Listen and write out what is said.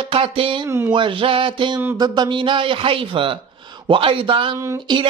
موجهة ضد ميناء حيفا، وأيضا إلى.